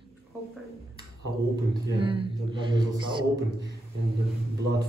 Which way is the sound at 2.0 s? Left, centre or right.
Centre.